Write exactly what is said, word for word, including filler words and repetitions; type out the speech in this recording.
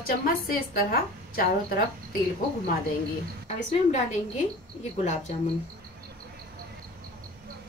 चम्मच से इस तरह चारों तरफ तेल को घुमा देंगे। अब इसमें हम डालेंगे ये गुलाब जामुन।